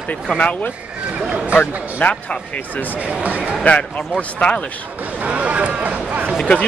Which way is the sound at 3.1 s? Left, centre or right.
Right.